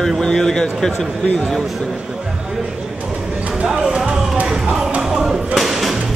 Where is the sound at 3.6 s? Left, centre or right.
Centre.